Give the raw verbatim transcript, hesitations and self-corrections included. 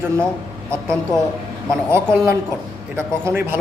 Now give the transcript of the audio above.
জন্য অত্যন্ত মানে অকল্যাণকর, এটা কখনোই ভালো।